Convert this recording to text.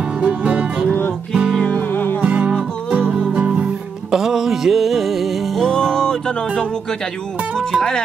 Oh yeah. Ôi, cho nó trong cơ chả dù, cô chỉ lấy.